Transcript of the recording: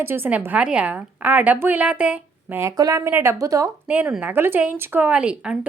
చూసిన భార్య, ఆ డబ్బు ఇలాతే, మేకలు అమ్మిన డబ్బుతో నేను నగలు చేయించుకోవాలి అంటూ.